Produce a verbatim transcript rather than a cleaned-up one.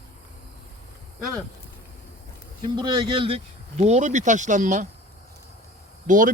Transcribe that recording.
Evet. Şimdi buraya geldik. Doğru bir taşlanma. Doğru.